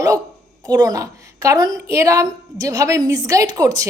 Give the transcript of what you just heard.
করো না, কারণ এরা যেভাবে মিসগাইড করছে।